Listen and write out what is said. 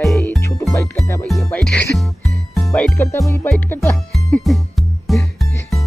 छोटू bite करता भैया, bite करता, बाइट करता भैया, बाइट करता।